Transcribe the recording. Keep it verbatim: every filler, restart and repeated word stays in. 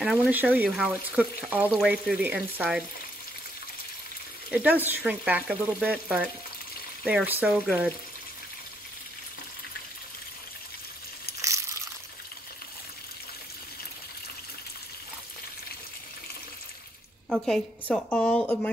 And I want to show you how it's cooked all the way through the inside. It does shrink back a little bit, but they are so good. Okay, so all of my